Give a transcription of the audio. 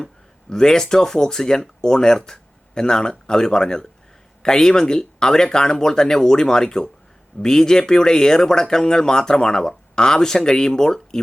Waste of oxygen on earth എന്നാണ് അവർ പറഞ്ഞത്. കഴിയുമെങ്കിൽ അവരെ കാണുമ്പോൾ തന്നെ ഓടി മാറിക്കോ. BJPയുടെ ഏറുപടക്കങ്ങൾ മാത്രമാണവർ. ആവശ്യം കഴിയുമ്പോൾ.